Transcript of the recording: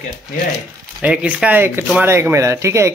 मेरा है। एक इसका, एक तुम्हारा, एक मेरा, ठीक है।